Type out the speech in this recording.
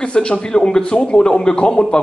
Sind schon viele umgezogen oder umgekommen und warum?